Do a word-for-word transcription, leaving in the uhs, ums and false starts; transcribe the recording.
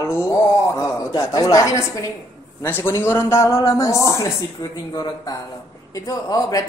Oh, Oh, udah tahu lah. Berarti nasi kuning. Nasi kuning Gorontalo lah, Mas. Oh, nasi kuning Gorontalo. Itu oh berarti.